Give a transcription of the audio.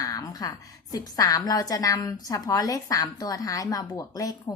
ค่ะ 13 เราจะนำเฉพาะเลข 3 ตัวท้ายมาบวกเลขคง